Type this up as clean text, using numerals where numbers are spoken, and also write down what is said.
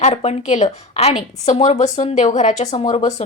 अर्पण केलं आणि समोर बसून, देवघराच्या समोर बसून.